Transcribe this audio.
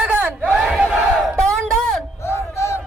Jagan. Down down.